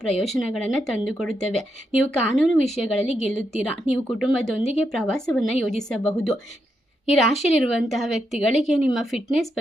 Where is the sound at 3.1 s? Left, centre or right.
Left.